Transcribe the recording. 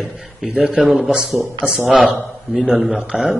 إذا كان البسط أصغر من المقام.